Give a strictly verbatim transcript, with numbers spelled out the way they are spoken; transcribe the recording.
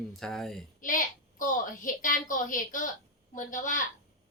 ใช่ และก่อเหตุการก่อเหตุก็เหมือนกับว่า